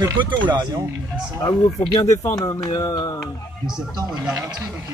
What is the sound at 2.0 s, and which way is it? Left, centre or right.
A man's voice, left.